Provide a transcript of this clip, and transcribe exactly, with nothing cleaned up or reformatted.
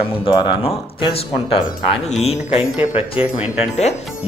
ద్వారానో తెలుసుకుంటారు. కానీ ఈయనకంటే ప్రత్యేకం ఏంటంటే.